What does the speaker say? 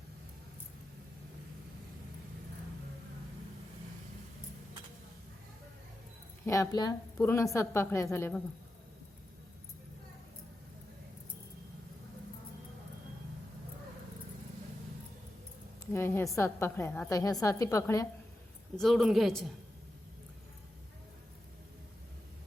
ह्या आपल्या पूर्ण 7 पाकळ्या झाल्या बघा. ह्या 7 पाकळ्या. आता ह्या 7 पाकळ्या जोडून घ्यायच्या.